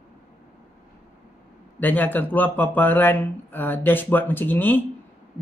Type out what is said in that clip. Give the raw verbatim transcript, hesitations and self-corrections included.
Dan dia akan keluar paparan uh, dashboard macam ini.